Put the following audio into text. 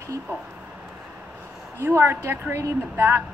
People. You are decorating the back